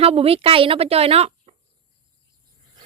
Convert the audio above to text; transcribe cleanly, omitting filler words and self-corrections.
เฮาบ่มีไก่เนาะป้าจอยเนาะ